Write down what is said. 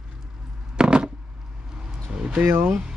So ito yung